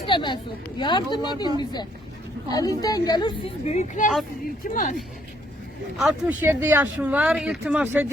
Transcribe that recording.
İstemez o. Yardım edin bize. Elinizden gelir, siz büyükler, siz iltimas. 67 yaşım var, iltimas.